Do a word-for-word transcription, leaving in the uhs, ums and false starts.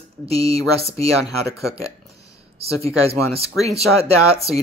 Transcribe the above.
The recipe on how to cook it. So if you guys want to screenshot that so you